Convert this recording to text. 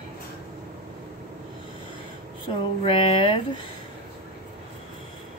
So red.